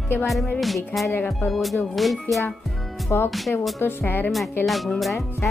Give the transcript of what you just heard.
के बारे में भी दिखाया जाएगा, पर वो जो वुल्फ या फॉक्स है वो तो शहर में अकेला घूम रहा है।